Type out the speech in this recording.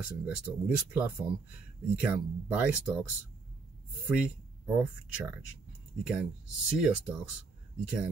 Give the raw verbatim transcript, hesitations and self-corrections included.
Investor. With this platform, you can buy stocks free of charge. You can see your stocks. You can